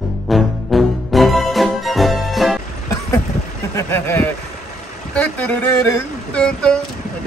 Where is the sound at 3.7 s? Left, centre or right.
Centre.